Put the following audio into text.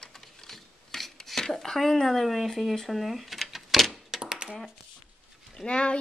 Put hang other minifigures from there. That. Now.